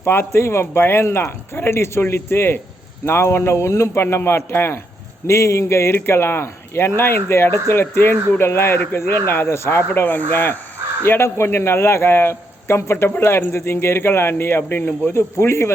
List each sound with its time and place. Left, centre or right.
0.0 s a man's voice: left